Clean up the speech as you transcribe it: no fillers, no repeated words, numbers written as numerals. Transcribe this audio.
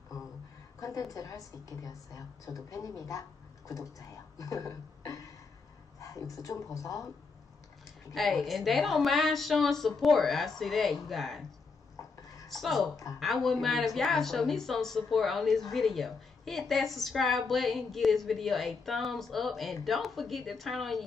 컨텐츠를 할 수 있게 되었어요. 저도 팬입니다. 구독자예요. 자, 육수 좀 벗어. Hey, and they don't mind showing support. I see that, you guys. So, I wouldn't mind if y'all show me some support on this video. Hit that subscribe button, give this video a thumbs up, and don't forget to turn on